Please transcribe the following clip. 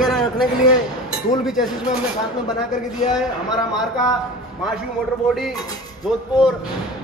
रखने के लिए टूल भी चेसिस में हमने साथ में बना करके दिया है। हमारा मार्का महाशिव मोटर बॉडी जोधपुर।